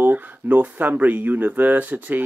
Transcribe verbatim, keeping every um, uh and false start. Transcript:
Northumbria University.